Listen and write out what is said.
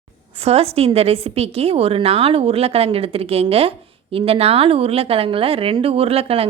First இந்த ரெசிபிக்கு ஒரு 4 உருளைக்கிழங்கு எடுத்திருக்கேங்க. இந்த 4 உருளைக்கிழங்குல 2 உருளைக்கிழங்கு.